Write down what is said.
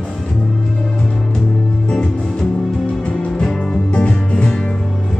(no speech)